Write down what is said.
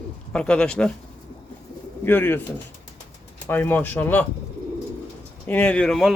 Arkadaşlar görüyorsunuz. Ay maşallah. Yine diyorum.